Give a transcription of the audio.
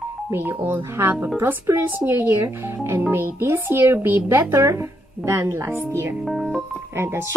May you all have a prosperous new year and may this year be better than last year. And as